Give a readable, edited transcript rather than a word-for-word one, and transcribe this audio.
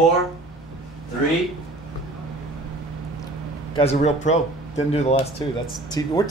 4, 3. Guy's a real pro. Didn't do the last two. That's TV. We're